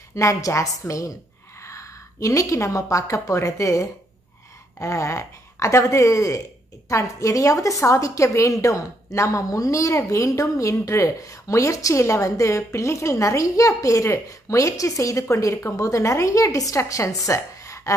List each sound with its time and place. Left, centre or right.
0.1 s a woman's voice: left